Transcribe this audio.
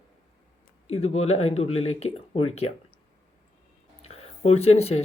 ഇതുപോലെ അതിന്റെ ഉള്ളിലേക്ക് ഒഴിക്കുക. ഒഴിച്ചതിന് ശേഷം.